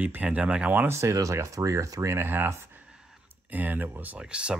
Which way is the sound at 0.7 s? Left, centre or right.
Right.